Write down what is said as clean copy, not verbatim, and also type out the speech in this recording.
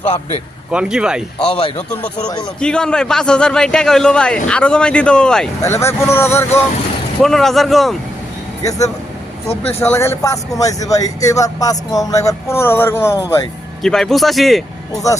Update. কোন কি ভাই? ও ভাই, নতুন বছর উপলক্ষে। কি কোন ভাই, 5000 ভাই টাকা হইলো ভাই, আরো কমাই দিতে হবে ভাই। তাহলে ভাই 15,000 কম। 15,000 কম। গেছে 24 সালে খালি 5 কমাইছি ভাই, এবার 5 কমাবো না, এবার 15,000 কমাবো ভাই। কি ভাই, 85? 85।